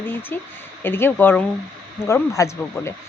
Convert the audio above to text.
দিয়েছি, এদিকে গরম গরম ভাজবো বলে।